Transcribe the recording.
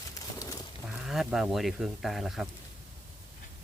ปาดบ่าวบอยได้เครื่องตาแล้วครับ